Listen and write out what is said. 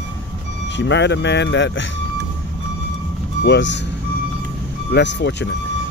She married a man that was less fortunate.